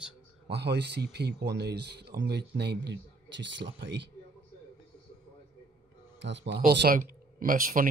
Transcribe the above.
My high CP one is, I'm going to name it to Slappy. That's my Also, most funny.